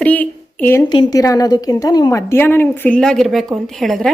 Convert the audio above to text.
ಏನು ತಿಂತೀರಾ ಅನ್ನೋದಕ್ಕಿಂತ ನೀವು ಮಧ್ಯಾಹ್ನ ನಿಮ್ಗೆ ಫಿಲ್ ಆಗಿರಬೇಕು ಅಂತ ಹೇಳಿದ್ರೆ.